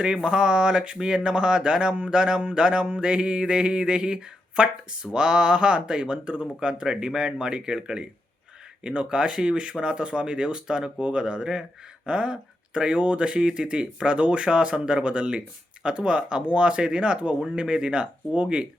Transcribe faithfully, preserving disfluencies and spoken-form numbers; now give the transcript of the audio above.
ಶ್ರೀ ಮಹಾಲಕ್ಷ್ಮಿಯ ನಮಃ. ಧನಂ ಧನಂ ಧನಂ ದೇಹಿ ದೇಹಿ ದೇಹಿ ಫಟ್ ಸ್ವಾಹ ಅಂತ ಈ ಮಂತ್ರದ ಮುಖಾಂತರ ಡಿಮ್ಯಾಂಡ್ ಮಾಡಿ ಕೇಳ್ಕೊಳ್ಳಿ. ಇನ್ನು ಕಾಶಿ ವಿಶ್ವನಾಥ ಸ್ವಾಮಿ ದೇವಸ್ಥಾನಕ್ಕೆ ಹೋಗೋದಾದರೆ ತ್ರಯೋದಶಿ ತಿಥಿ ಪ್ರದೋಷ ಸಂದರ್ಭದಲ್ಲಿ ಅಥವಾ ಅಮಾವಾಸ್ಯೆ ದಿನ ಅಥವಾ ಹುಣ್ಣಿಮೆ ದಿನ ಹೋಗಿ.